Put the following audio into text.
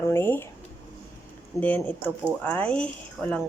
Then, ito po ay walang